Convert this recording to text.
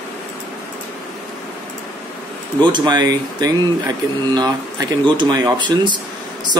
Go to my thing. I can go to my options. So